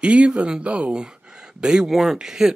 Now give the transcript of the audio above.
Even though they weren't hit.